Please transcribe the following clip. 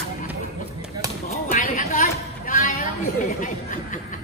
Bỏ ngoài là Khánh ơi. Trời ơi, gì vậy?